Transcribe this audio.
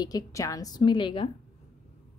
एक एक चांस मिलेगा।